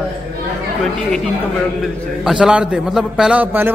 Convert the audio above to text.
2018 का बजरंग बली। अच्छा, चला रहे थे, मतलब पहले।